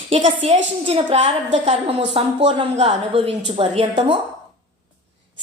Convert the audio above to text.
ఇక శేషించిన ప్రారబ్ధ కర్మము సంపూర్ణంగా అనుభవించు పర్యంతము.